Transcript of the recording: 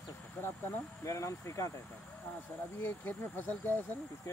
Sir आपका नाम? मेरा नाम श्रीकांत है सर। हाँ सर, अभी ये खेत में फसल क्या है सर? इसके।